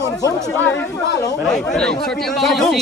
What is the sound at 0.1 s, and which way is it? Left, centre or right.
Speech, centre.